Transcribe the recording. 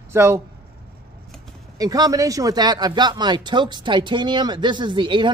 So in combination with that, I've got my Toaks Titanium. This is the